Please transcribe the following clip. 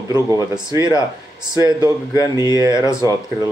Drugova da svira, sve dok ga nije razotkrila.